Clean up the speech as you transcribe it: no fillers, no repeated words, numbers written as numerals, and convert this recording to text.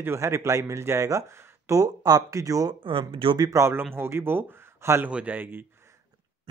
जो है रिप्लाई मिल जाएगा, तो आपकी जो भी प्रॉब्लम होगी वो हल हो जाएगी।